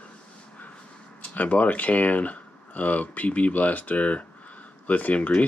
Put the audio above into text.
I bought a can of PB Blaster lithium grease.